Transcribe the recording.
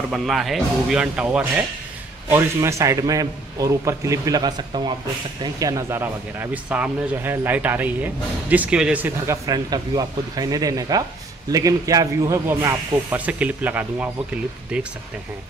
बन रहा है, बोबियन टावर है और इसमें साइड में और ऊपर क्लिप भी लगा सकता हूँ। आप देख सकते हैं क्या नज़ारा वगैरह। अभी सामने जो है लाइट आ रही है जिसकी वजह से इधर का फ्रंट का व्यू आपको दिखाई नहीं देने का, लेकिन क्या व्यू है वो मैं आपको ऊपर से क्लिप लगा दूंगा, आप वो क्लिप देख सकते हैं।